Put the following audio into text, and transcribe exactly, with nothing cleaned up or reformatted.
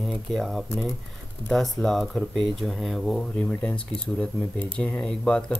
हैं कि आपने दस लाख रुपए जो हैं वो रिमिटेंस की सूरत में भेजे हैं। एक बात का।